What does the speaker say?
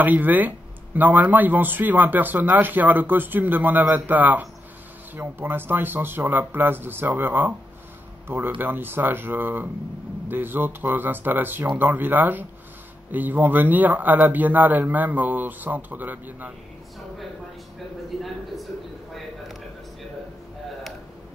Arriver. Normalement, ils vont suivre un personnage qui aura le costume de mon avatar. Pour l'instant, ils sont sur la place de Cervera pour le vernissage des autres installations dans le village. Et ils vont venir à la Biennale elle-même, au centre de la Biennale. Se houver mais perda dinâmica, de certeza vai haver.